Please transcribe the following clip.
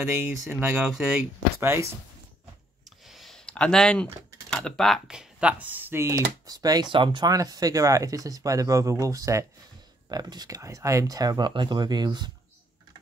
Of these in Lego City space. And then at the back, that's the space. So I'm trying to figure out if this is where the rover will sit. But just guys, I am terrible at Lego reviews.